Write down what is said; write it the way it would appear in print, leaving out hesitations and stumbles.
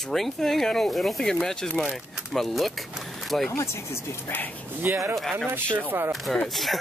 Ring thing, I don't think it matches my look. Like, I'm gonna take this bitch back. Yeah, I'm not sure if I. All right.